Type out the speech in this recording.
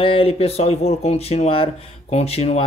L, pessoal, e vou continuar.